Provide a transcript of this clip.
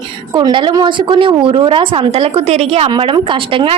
కుండలు మోసుకుని ఊరూరా సంతలకు తిరిగి అమ్మడం కష్టంగా.